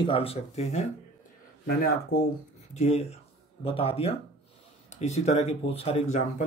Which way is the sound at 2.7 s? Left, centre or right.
Left.